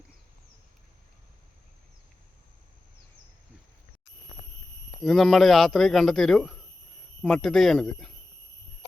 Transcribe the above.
ഇത് നമ്മുടെ യാത്രയിൽ കണ്ടെത്തിയൊരു മട്ടിത്തൈയാണിത്.